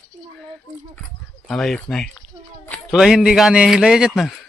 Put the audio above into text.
मला येत नाही. तुला हिंदी गाणे ही लय येत ना?